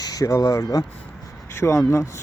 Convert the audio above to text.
Eşyalardan. Şu andan.